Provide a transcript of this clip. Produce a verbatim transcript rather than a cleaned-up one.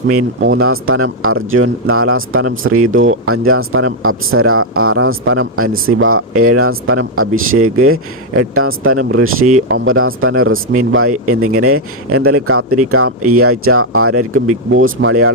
മൂന്നാം സ്ഥാനം അർജുൻ, നാലാം സ്ഥാനം ശ്രീതു, അഞ്ചാം സ്ഥാനം അപ്സര, ആറാം സ്ഥാനം അൻസിബ, ഏഴാം സ്ഥാനം അഭിഷേക്, എട്ടാം സ്ഥാനം ഋഷി, ഒമ്പതാം സ്ഥാനം റസ്മിൻ ബായ് എന്നിങ്ങനെ. എന്തായാലും കാത്തിരിക്കാം, ഈ ആഴ്ച ആരായിരിക്കും ബിഗ് ബോസ് മലയാളം.